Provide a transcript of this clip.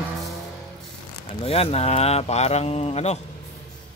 Ano yan, parang ano.